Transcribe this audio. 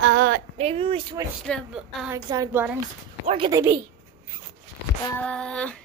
Maybe we switched the exotic buttons. Where could they be?